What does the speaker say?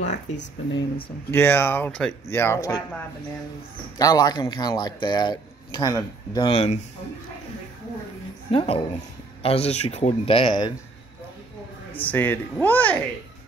Like these bananas, don't you? Yeah, I'll take. Yeah, I'll take. I like my bananas. I like them kind of like that. Kind of done. Are you taking recordings? No. I was just recording Dad. Said, what?